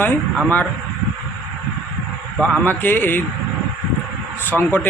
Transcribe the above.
আমার বা আমাকে এই সংকটে।